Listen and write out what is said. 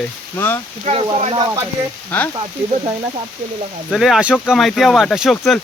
मग हा? चल हे अशोक का माहिती आहे वाट. अशोक चल.